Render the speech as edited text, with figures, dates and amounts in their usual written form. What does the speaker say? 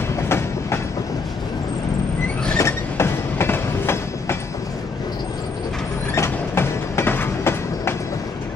(no speech)